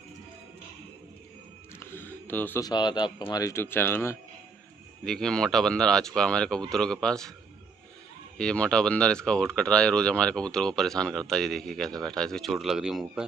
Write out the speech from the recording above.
तो दोस्तों स्वागत है आपका हमारे यूट्यूब चैनल में। देखिए मोटा बंदर आ चुका है हमारे कबूतरों के पास। ये मोटा बंदर, इसका होठ कट रहा है, रोज़ हमारे कबूतरों को परेशान करता है। ये देखिए कैसे बैठा है, इसकी चोट लग रही है मुंह पे।